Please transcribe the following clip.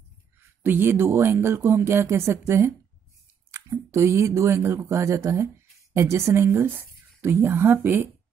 तो ये दो एंगल को हम क्या कह सकते हैं, तो ये दो एंगल को कहा जाता है एडजेसेंट एंगल्स। तो यहाँ पे